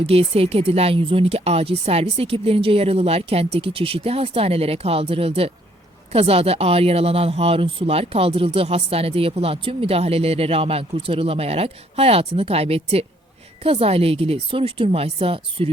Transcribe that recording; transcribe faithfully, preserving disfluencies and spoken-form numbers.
Bölgeye sevk edilen yüz on iki acil servis ekiplerince yaralılar kentteki çeşitli hastanelere kaldırıldı. Kazada ağır yaralanan Harun Sular kaldırıldığı hastanede yapılan tüm müdahalelere rağmen kurtarılamayarak hayatını kaybetti. Kazayla ilgili soruşturma ise sürüyor.